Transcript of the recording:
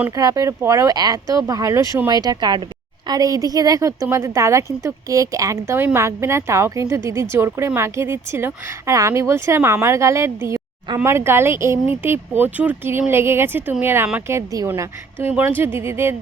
মন খারাপের পরেও এত ভালো সময়টা কাটবে। আর এইদিকে দেখো তোমাদের দাদা কিন্তু কেক একদমই মাখবে না, তাও কিন্তু দিদি জোর করে মাখিয়ে দিচ্ছিল। আর আমি বলছিলাম আমার গালে দিও, আমার গালে এমনিতেই প্রচুর ক্রিম লেগে গেছে, তুমি আর আমাকে আর দিও না, তুমি বরঞ্চ দিদিদের।